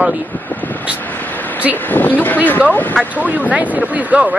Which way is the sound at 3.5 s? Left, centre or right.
Centre.